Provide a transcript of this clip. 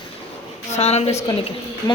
స్నానం చేసుకోనికి.